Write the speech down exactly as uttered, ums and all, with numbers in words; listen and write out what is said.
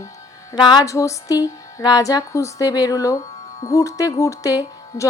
রাজহস্তি রাজা খুঁজতে বেরোলো। ঘুরতে ঘুরতে।